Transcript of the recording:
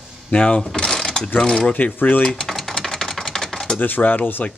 Now the drum will rotate freely, but this rattles like